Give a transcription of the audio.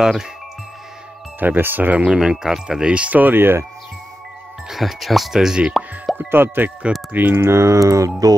Dar trebuie să rămână în cartea de istorie această zi. Cu toate că prin